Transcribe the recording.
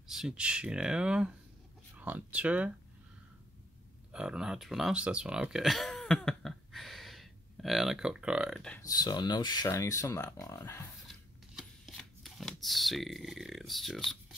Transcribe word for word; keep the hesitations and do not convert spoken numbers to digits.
Cinccino, Hunter. I don't know how to pronounce this one. Okay. And a code card. So no shinies on that one. Let's see. Let's just.